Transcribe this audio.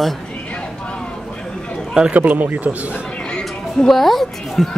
I had a couple of mojitos. What?